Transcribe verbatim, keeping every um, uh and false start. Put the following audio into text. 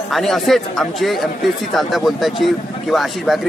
आणि असेच आमचे M P S C चालता बोलताचे किंवा आशिष भाकरे.